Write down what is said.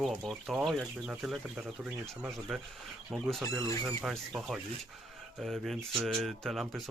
Bo to jakby na tyle temperatury nie trzyma, żeby mogły sobie luzem Państwo chodzić. Więc te lampy są.